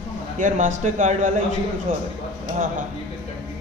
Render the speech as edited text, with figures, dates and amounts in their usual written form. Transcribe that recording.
यार, master card वाला issue कुछ और है। हाँ।